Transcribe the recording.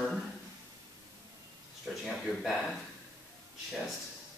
Stretching out your back, chest.